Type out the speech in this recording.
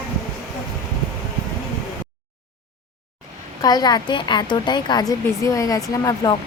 কাল রাতে এতটাই কাজে বিজি হয়ে গেছিলাম আর ব্লগ।